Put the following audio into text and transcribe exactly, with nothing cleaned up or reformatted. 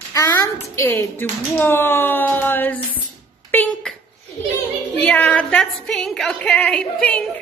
And it was pink. Yeah, that's pink. Okay, pink.